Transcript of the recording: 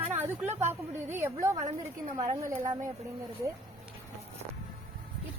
ஆனா அதுக்குள்ள பார்க்க முடியுது எவ்வளவு வளர்ந்துருக்கு இந்த மரங்கள் எல்லாமே அப்படிங்கிறது.